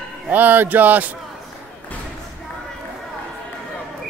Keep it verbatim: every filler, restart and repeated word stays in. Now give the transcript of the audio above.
All right, Josh.